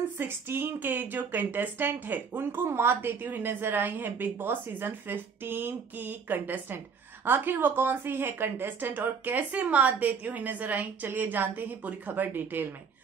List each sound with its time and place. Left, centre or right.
0.2 s speech: right